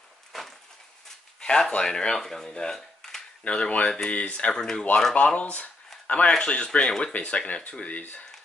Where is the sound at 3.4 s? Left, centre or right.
Left.